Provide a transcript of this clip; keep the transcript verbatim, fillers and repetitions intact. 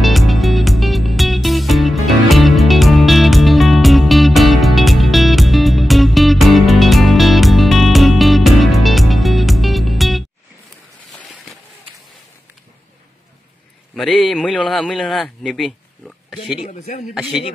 မရီမွေလောလာမွေလောလာနေပြီအရှိဒီအရှိဒီ။